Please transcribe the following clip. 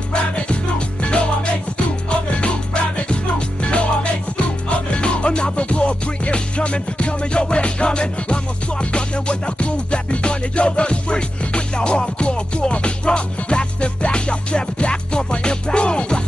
Rabbit stew, yo, I make stew of the crew. Rabbit stew, yo, I make stew of the crew. Another robbery is coming, coming, yo, it's coming. I'ma start rocking with the crew that be running, yo, the street. With the hardcore raw, rough, raps in fact, I step back from the impact.